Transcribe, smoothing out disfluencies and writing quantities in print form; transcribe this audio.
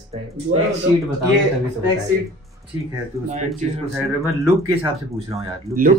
Spec sheet बताओ तभी तो स्पेक शीट ठीक है, तो स्पेक शीट को साइड में, मैं लुक के हिसाब से पूछ रहा हूँ यार। लुक।